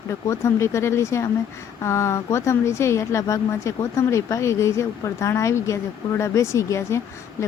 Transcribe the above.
આપણે કોથમરી કરેલી છે. અમે કોથમરી છે એ આટલા ભાગમાં છે. કોથમરી પાકી ગઈ છે, ઉપર ધાણા આવી ગયા છે, ફૂલડા બેસી ગયા છે. એટલે.